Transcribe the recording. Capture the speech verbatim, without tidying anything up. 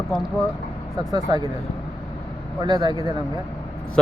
Pump success ಆಗಿದೆ sir, ಒಳ್ಳೆಯದಾಗಿದೆ ನಮಗೆ.